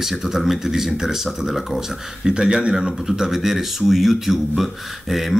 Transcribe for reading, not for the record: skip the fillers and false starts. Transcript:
Si è totalmente disinteressato della cosa. Gli italiani l'hanno potuta vedere su YouTube.